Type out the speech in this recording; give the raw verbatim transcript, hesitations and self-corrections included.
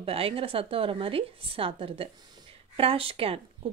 பயங்கர சத்தம் வர மாதிரி சாத்துறது. Trash can.